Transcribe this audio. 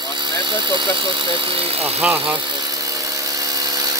Светле, тука се осветли. Аха, аха.